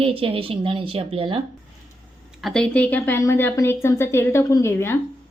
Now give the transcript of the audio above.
घ्यायची आहे शेंगदाण्याची आपल्याला. आता इथे एका पॅनमध्ये आपण 1 चमचा तेल टाकून घेऊया.